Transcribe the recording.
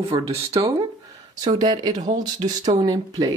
Over the stone so that it holds the stone in place.